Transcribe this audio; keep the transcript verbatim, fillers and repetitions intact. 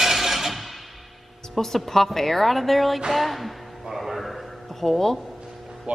Supposed to puff air out of there like that? Out of where? The hole?